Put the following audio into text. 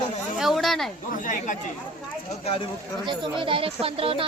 एवढं नाही. म्हणजे तुम्ही डायरेक्ट 15.